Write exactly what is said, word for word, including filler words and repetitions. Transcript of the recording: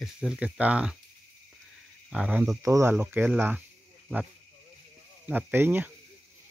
Ese es el que está agarrando toda lo que es la, la, la peña.